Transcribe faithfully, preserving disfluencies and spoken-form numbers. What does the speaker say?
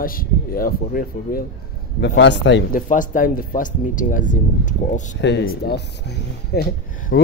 Yeah, for real, for real. The first time. The first time, the first meeting, as in tuko off school Hey. And stuff.